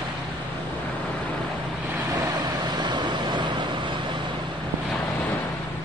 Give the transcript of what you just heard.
(no speech)